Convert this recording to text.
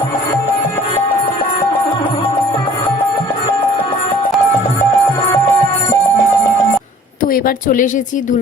তো এবার চলে এসেছি।